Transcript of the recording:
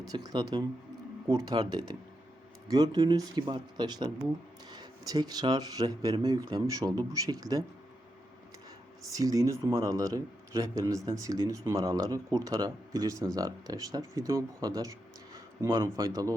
Tıkladım. Kurtar dedim. Gördüğünüz gibi arkadaşlar, bu tekrar rehberime yüklenmiş oldu. Bu şekilde sildiğiniz numaraları, rehberinizden sildiğiniz numaraları kurtarabilirsiniz arkadaşlar. Video bu kadar. Umarım faydalı.